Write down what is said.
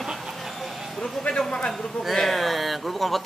Kerupuknya dong makan, kerupuknya. Nah, kerupuk.